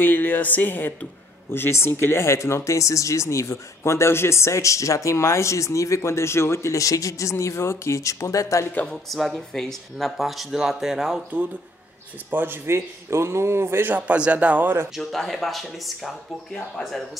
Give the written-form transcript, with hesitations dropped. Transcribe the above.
Ele ia ser reto. O G5 ele é reto, não tem esses desnível. Quando é o G7 já tem mais desnível, quando é o G8 ele é cheio de desnível aqui. Tipo um detalhe que a Volkswagen fez na parte do lateral, tudo. Vocês podem ver, eu não vejo, rapaziada, a hora de eu estar rebaixando esse carro. Porque, rapaziada,